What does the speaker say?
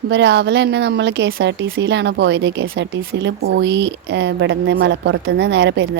അപ്പോൾ രാവിലെ തന്നെ നമ്മൾ KSRTCയിലാണ് പോയത്. KSRTCയിൽ പോയി ഇവിടെ നിന്ന് മലപ്പുറത്ത് നിന്ന് നേരെ.